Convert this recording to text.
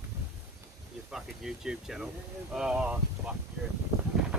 Your fucking YouTube channel. Oh, fuck, you're a